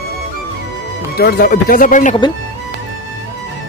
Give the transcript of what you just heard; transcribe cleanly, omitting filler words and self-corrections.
ভিতৰত যাব পাৰিম নে কপিল?